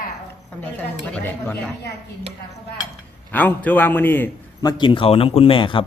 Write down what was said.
ทำใดส่ำหนึ่งบ่ได้ ปลาแดกก่อน ให้ย่ากินเวลาเข้าบ้าน เอาถือว่ามื้อนี้มากินข้าวนำคุณแม่ครับ